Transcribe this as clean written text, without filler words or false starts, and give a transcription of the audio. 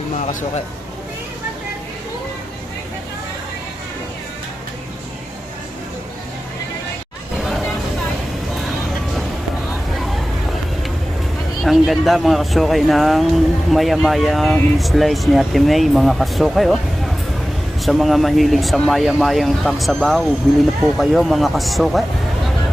Mga kasuke. Ang ganda mga kasukay ng maya-mayang in-slice ni Ate May mga kasukay oh. Sa mga mahilig sa maya-mayang pangsabaw, bili na po kayo mga kasukay.